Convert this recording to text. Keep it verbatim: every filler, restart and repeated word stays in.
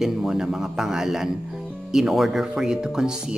Mo na mga pangalan in order for you to conceal.